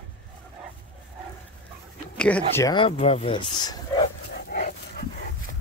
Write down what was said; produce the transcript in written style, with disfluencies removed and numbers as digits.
Good job, Bubba's.